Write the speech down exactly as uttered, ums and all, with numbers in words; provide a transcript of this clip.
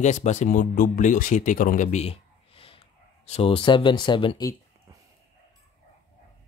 Guys, base mo doble o siyete karong gabi. So seven seven eight.